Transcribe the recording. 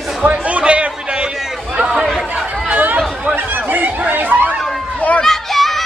All day, every day.